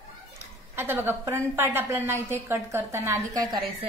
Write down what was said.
आता बघा, front part आपल्याला इथे कट करताना आधी काय करायचं?